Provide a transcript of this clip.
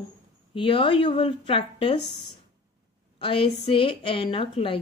Here you will practice ऐसे ऐनक like.